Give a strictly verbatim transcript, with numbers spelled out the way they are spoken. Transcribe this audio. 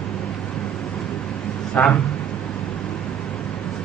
สาม